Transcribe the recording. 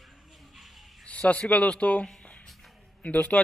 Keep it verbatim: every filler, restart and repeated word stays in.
ست شری اکال دوستو۔ دوستو۔